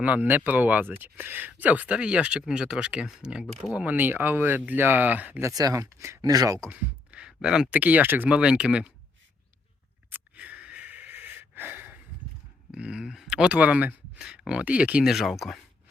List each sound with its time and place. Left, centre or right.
0.0 s speech: right
3.8 s speech: right
5.4 s speech: right
5.7 s speech: right
6.2 s speech: right
7.2 s a sound: centre
7.7 s speech: right
8.3 s speech: centre
10.1 s a sound: right
12.7 s speech: centre
14.2 s speech: centre
15.0 s speech: centre